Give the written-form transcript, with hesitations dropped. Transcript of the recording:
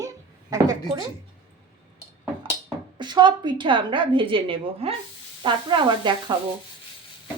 এক এক করে সব পিঠা আমরা ভেজে নেব। হ্যাঁ, তারপরে আবার দেখাবো।